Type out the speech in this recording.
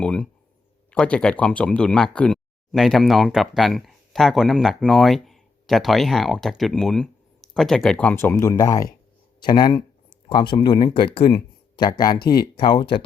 มุน ก็จะเกิดความสมดุลมากขึ้น ในทำนองกลับกัน ถ้าคนน้ำหนักน้อย จะถอยห่างออกจากจุดหมุน ก็จะเกิดความสมดุลได้ ฉะนั้นความสมดุลนั้นเกิดขึ้นจากการที่เขาจะ